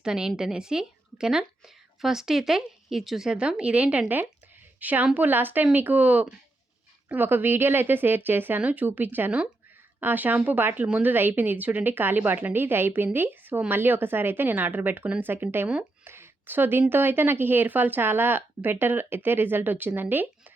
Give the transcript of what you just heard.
ఏంటనేసి, ఓకేనా. ఫస్ట్ అయితే ఇది చూసేద్దాం. ఇదేంటంటే shampoo. Last time మీకు ఒక వీడియోలో అయితే షేర్ చేశాను, చూపించాను. ఆ షాంపూ బాటిల్ ముందుది అయిపోయింది. ఇది చూడండి, ఖాళీ బాటిల్ అండి, ఇది అయిపోయింది. సో మళ్ళీ ఒకసారి అయితే నేను ఆర్డర్ పెట్టుకున్నాను second time. So దీంతో అయితే నాకు హెయిర్ ఫాల్ చాలా బెటర్ అయితే రిజల్ట్ వచ్చిందండి.